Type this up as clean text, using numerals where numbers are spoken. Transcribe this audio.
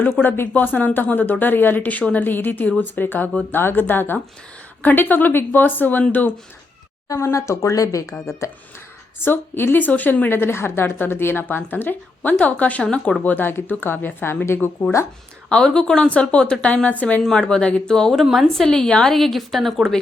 ಕೂಡ big boss ಅನ್ನೋಂತಹ ಒಂದು ದೊಡ್ಡ ರಿಯಾಲಿಟಿ ಶೋನಲ್ಲಿ ಈ ರೀತಿ ರೂಲ್ಸ್ ಬ್ರೇಕ್ ಆಗದಾಗ ಖಂಡಿತವಾಗ್ಲೂ ಬಿಗ್ ಬಾಸ್ ಒಂದು ವನ್ನ ತಗೊಳ್ಳೇಬೇಕಾಗತ್ತೆ. ಸೊ ಇಲ್ಲಿ ಸೋಷಿಯಲ್ ಮೀಡಿಯಾದಲ್ಲಿ ಹರಿದಾಡ್ತಾ ಇರೋದು ಏನಪ್ಪ ಅಂತಂದರೆ, ಒಂದು ಅವಕಾಶವನ್ನು ಕೊಡ್ಬೋದಾಗಿತ್ತು ಕಾವ್ಯ ಫ್ಯಾಮಿಲಿಗೂ ಕೂಡ. ಅವ್ರಿಗೂ ಕೂಡ ಒಂದು ಸ್ವಲ್ಪ ಹೊತ್ತು ಟೈಮ್ನ ಸ್ಪೆಂಡ್ ಮಾಡ್ಬೋದಾಗಿತ್ತು. ಅವರ ಮನಸ್ಸಲ್ಲಿ ಯಾರಿಗೆ ಗಿಫ್ಟನ್ನು ಕೊಡಬೇಕು.